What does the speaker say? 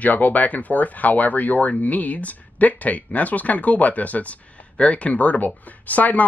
Juggle back and forth however your needs dictate. And that's what's kind of cool about this. It's very convertible. Sidemount